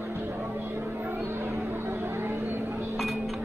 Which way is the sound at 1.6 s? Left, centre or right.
Right.